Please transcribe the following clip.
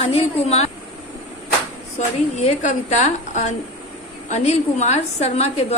Anil Kumar, sorry, ये कविता अनिल कुमार शर्मा के द्वारा।